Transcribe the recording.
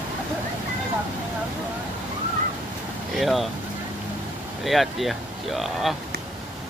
Iya. Lihat dia. Ya.